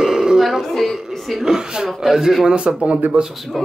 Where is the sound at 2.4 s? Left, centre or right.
Centre.